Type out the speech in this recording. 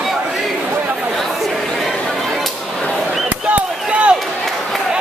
Let's go, let's go!